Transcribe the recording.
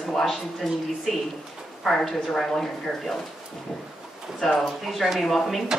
In Washington, D.C. prior to his arrival here in Fairfield. So please join me in welcoming